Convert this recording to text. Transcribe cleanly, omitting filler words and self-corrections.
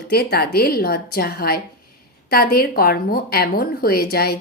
তাদের লজ্জা হয়। তাদের কর্ম এমন হয়ে যায়।